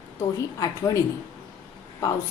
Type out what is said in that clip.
तोही आठवणीने.